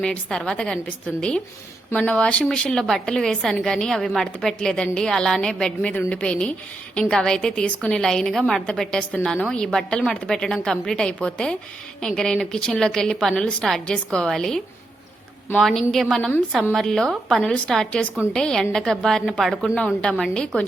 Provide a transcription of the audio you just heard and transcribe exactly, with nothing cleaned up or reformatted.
Minutes తర్వాత కనిపిస్తుంది. మొన్న వాషింగ్ మిషన్లో బట్టలు వేశాను కానీ అవి మడత పెట్టలేదండి, అలానే బెడ్ మీద ఉండిపోయినాయి. ఇంకా అవైతే తీసుకుని లైన్గా మడత పెట్టేస్తున్నాను. ఈ బట్టలు మడత పెట్టడం కంప్లీట్ అయిపోతే ఇంకా నేను కిచెన్లోకి వెళ్ళి పనులు స్టార్ట్ చేసుకోవాలి. మార్నింగే మనం సమ్మర్లో పనులు స్టార్ట్ చేసుకుంటే ఎండకు బారిన పడకుండా ఉంటామండి. కొంచెం.